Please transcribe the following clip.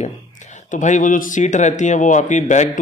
तो भाई वो जो सीट रहती है वो आपकी बैक टू।